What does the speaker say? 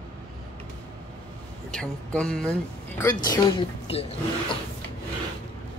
잠깐만, 이거 치워줄게.